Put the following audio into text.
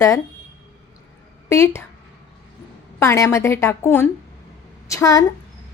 तर पीठ पाण्यामध्ये टाकून छान.